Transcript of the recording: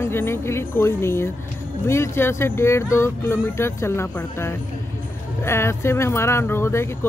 देने के लिए कोई नहीं है। व्हील चेयर से 1.5-2 किलोमीटर चलना पड़ता है। ऐसे में हमारा अनुरोध है कि।